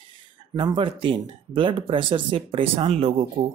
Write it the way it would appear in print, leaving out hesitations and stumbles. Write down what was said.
Number 3, blood pressure से परेशान लोगों को।